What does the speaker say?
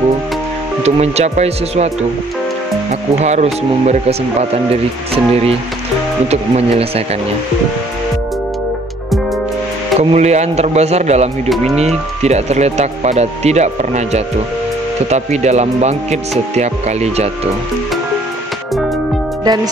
Untuk mencapai sesuatu, aku harus memberi kesempatan diri sendiri untuk menyelesaikannya. Kemuliaan terbesar dalam hidup ini tidak terletak pada tidak pernah jatuh, tetapi dalam bangkit setiap kali jatuh. Dan.